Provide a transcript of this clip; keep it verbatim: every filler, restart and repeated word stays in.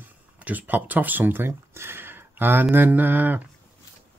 Just popped off something. And then uh,